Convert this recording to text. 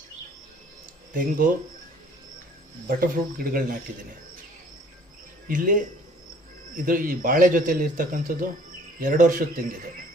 ತೆಂಗು, butter fruit ಗಿಡಗಳನ್ನ ಹಾಕಿದ್ದೀನಿ. ಇಲ್ಲಿ ಇದು ಈ ಬಾಳೆ ಜೊತೆಯಲ್ಲಿ ಇರ್ತಕ್ಕಂಥದ್ದು 2 ವರ್ಷದ ತೆಂಗಿದು.